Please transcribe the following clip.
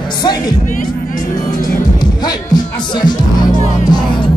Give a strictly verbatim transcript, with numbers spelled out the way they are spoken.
Sing it. Hey, I said.